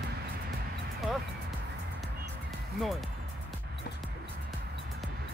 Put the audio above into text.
8, 9.